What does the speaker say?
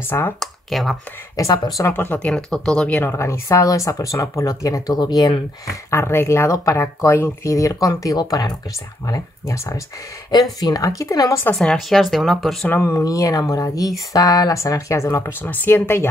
Que va. Esa persona pues lo tiene todo bien organizado, esa persona pues lo tiene todo bien arreglado para coincidir contigo para lo que sea, ¿vale? Ya sabes. En fin, aquí tenemos las energías de una persona muy enamoradiza, las energías de una persona siente y